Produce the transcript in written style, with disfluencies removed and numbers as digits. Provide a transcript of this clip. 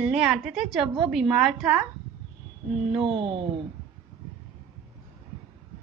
मिलने आते थे जब वो बीमार था? नो।